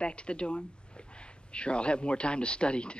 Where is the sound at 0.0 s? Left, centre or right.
Left.